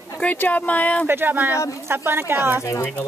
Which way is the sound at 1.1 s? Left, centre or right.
Right.